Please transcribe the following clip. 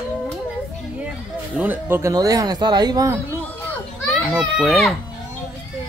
Lunes, porque no dejan estar ahí, va. No puede.